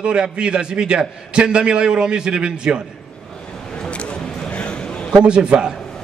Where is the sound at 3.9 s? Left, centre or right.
Left.